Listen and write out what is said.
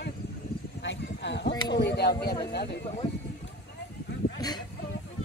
Hopefully they'll get another one.